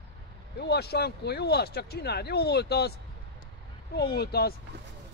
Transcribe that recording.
Jó az, Sankó, jó az, csak csináld, jó volt az! Jó volt az!